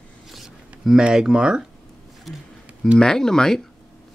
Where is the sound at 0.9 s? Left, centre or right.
Centre.